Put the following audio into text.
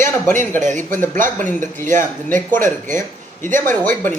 பனியன் கிடையாது. இப்போ இந்த பிளாக் பனியன் இருக்கு இல்லையா, இந்த நெக்கோட இருக்குது. இதே மாதிரி ஒயிட் பனியன்.